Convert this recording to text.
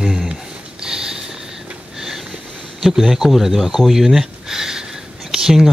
よくね、コブラではこういうね、危険が